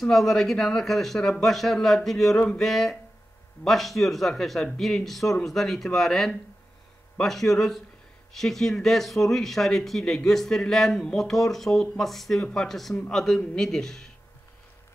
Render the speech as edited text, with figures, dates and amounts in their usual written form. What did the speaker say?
Sınavlara giren arkadaşlara başarılar diliyorum ve başlıyoruz arkadaşlar. Birinci sorumuzdan itibaren başlıyoruz. Şekilde soru işaretiyle gösterilen motor soğutma sistemi parçasının adı nedir?